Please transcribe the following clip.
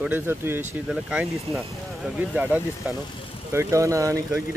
कडेन जर तूं येशी जाल्यार कांय दिसना, सगळींच झाडां दिसता न्हू, खंय टर्न आहा आनी खंय कितें.